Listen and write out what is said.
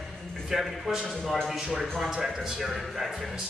And if you have any questions about it, be sure to contact us here at Impact Fitness.